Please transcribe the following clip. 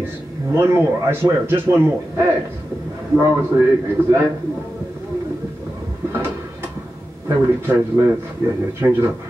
One more, I swear, just one more. X. You always say X. Exactly. I think we need to change the lens. Yeah, change it up.